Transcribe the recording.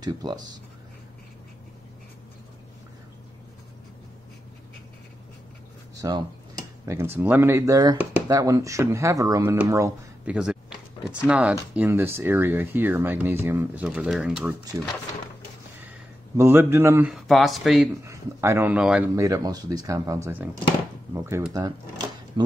2 plus. So, making some lemonade there. That one shouldn't have a Roman numeral because it's not in this area here. Magnesium is over there in group 2. Molybdenum phosphate. I don't know. I made up most of these compounds, I think. I'm okay with that.